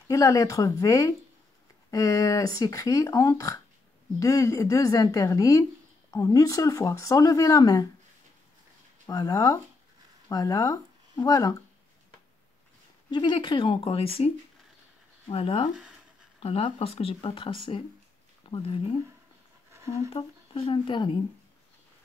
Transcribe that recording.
Et la lettre V s'écrit entre deux interlignes en une seule fois, sans lever la main. Voilà, voilà, voilà. Je vais l'écrire encore ici. Voilà, voilà, parce que j'ai pas tracé trop de lignes. Entre deux interlignes.